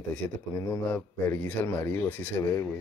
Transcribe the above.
Poniendo una verguiza al marido, así se ve, güey.